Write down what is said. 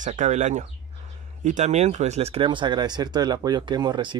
Se acabe el año. Y también pues les queremos agradecer todo el apoyo que hemos recibido.